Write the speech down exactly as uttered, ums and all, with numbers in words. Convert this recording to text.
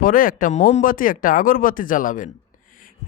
পরে একটা মোমবাতি, একটা আগরবাতি জ্বালাবেন।